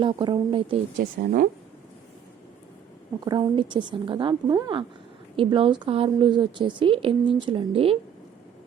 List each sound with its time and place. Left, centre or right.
0.0 s speech: centre
0.9 s a woman's voice: right
3.2 s a woman's voice: centre